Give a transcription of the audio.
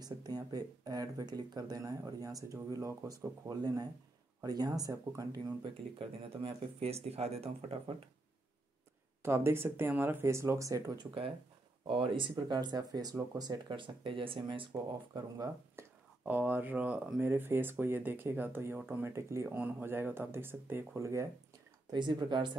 देख सकते हैं यहाँ पे ऐड पे क्लिक कर देना है और यहाँ से जो भी लॉक है उसको खोल लेना है और यहाँ से आपको कंटिन्यू पे क्लिक कर देना है। तो मैं यहाँ पे फेस दिखा देता हूँ फटाफट। तो आप देख सकते हैं हमारा face lock set हो चुका है। और इसी प्रकार से आप फेस लॉक को सेट कर सकते हैं। जैसे मैं इसको ऑफ करूँगा और मेरे फेस को ये देखेगा तो ये ऑटोमेटिकली ऑन हो जाएगा। तो आप देख सकते हैं खुल गया है। तो इसी प्रकार से।